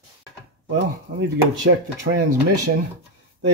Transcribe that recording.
Well, I need to go check the transmission.